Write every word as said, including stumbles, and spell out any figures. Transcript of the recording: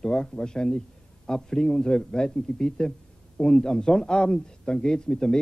Storch wahrscheinlich abfliegen, unsere weiten Gebiete. Und am Sonnabend, dann geht's mit der